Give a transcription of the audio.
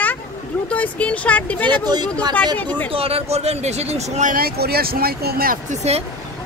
দ্রুত স্ক্রিনশট দিবেন এবং দ্রুত পাঠিয়ে দিবেন। দ্রুত অর্ডার করবেন, বেশি দিন সময় নাই, কোরিয়ার সময় কমে আসতেছে।